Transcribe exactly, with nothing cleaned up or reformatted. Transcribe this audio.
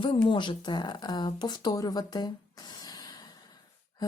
Ви можете повторювати.